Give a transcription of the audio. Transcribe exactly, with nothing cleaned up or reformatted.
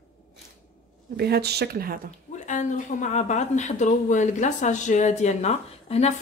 بهذا الشكل هذا. والآن نروحوا مع بعض نحضروا ال glaçage ديالنا. هنا.